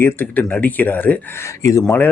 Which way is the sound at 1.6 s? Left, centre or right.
Left.